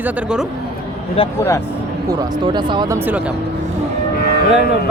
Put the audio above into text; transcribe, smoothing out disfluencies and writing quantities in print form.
জাতের গরু? এটা কোরাস। কোরাস। তো ওটা চাওয়া দাম ছিল কেমন? ওটা হলো।